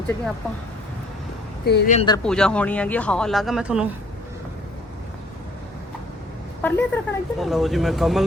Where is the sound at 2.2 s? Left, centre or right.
Centre.